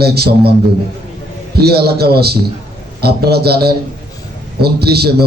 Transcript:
অনেক সম্মান রইল। প্রিয় এলাকাবাসী, আপনারা জানেন 29শে মে।